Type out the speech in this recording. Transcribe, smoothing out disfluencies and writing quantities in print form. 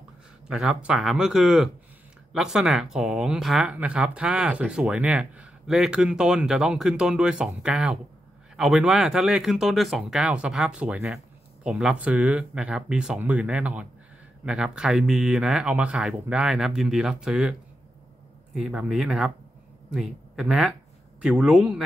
นะครับ3ก็คือ ลักษณะของพระนะครับถ้าสวยๆเนี่ยเลขขึ้นต้นจะต้องขึ้นต้นด้วย29เอาเป็นว่าถ้าเลขขึ้นต้นด้วย29สภาพสวยเนี่ยผมรับซื้อนะครับมี 20,000 แน่นอน นะครับใครมีนะเอามาขายผมได้นะครับยินดีรับซื้อ นี่แบบนี้นะครับ นี่เห็นไหมผิวลุ้ง